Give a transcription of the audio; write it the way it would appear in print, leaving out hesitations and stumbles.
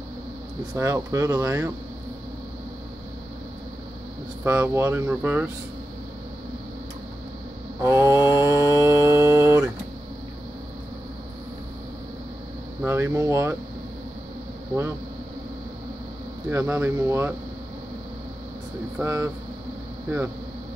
It's the output of the amp. It's 5 watt in reverse. Oh, not even a watt. Well, yeah, not even a watt. Let's see, 5. Yeah.